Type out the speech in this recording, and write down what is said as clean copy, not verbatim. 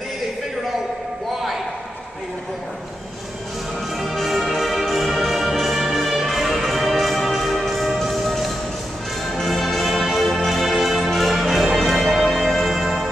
They figured out why they were born.